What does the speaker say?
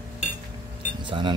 Sana.